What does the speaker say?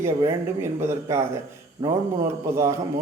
வேண்டும் என்பதற்காக நோன்பு நோற்பதாக.